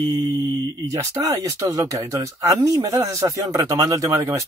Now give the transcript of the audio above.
Y ya está, y esto es lo que hay. Entonces, a mí me da la sensación, retomando el tema de que me